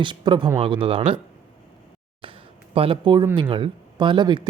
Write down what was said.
നിഷ്പ്രഭമാകുന്നതാണ്. പലപ്പോഴും നിങ്ങൾ പല വ്യക്തി.